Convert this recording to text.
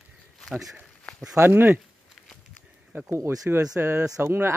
Một phần này. Các cụ hồi xưa sống nó.